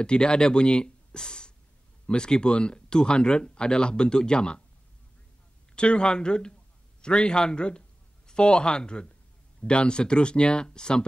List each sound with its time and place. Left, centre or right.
0.0 s speech: left
5.8 s a man's voice: left